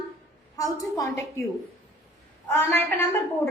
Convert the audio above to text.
How to contact you? நான் இப்போ number போடுறேன்.